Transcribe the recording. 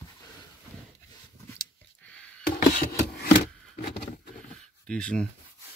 Diesen.